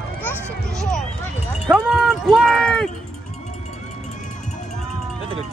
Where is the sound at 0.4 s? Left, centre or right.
Centre.